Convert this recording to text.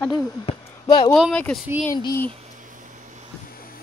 I do. But we'll make a C and D.